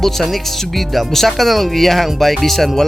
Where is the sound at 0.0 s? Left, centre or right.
Centre.